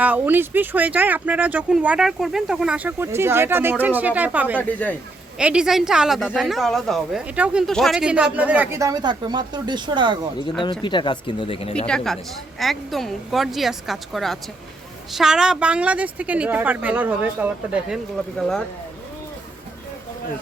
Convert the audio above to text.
19-20 হয়ে যায়। আপনারা যখন অর্ডার করবেন তখন আশা করছি যেটা দেখছেন সেটাই পাবেন। ডিজাইন। এই ডিজাইনটা আলাদা, তাই না? ডিজাইনটা আলাদা হবে। এটাও কিন্তু 3.5 গজ কিন্তু আপনাদের একই দামে থাকবে, মাত্র 150 টাকা গজ। এই কিন্তু আপনি পিঠা কাজ কিন্তু দেখেন, এই যে হাতের পিটা কাজ, একদম গর্জিয়াস কাজ করা আছে। সারা বাংলাদেশ থেকে নিতে পারবেন। কালার হবে, কালারটা দেখেন গোলাপি কালার।